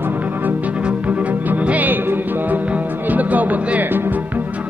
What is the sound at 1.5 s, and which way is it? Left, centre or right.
Speech, right.